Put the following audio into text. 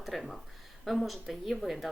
Отримав. Ви можете її видалити.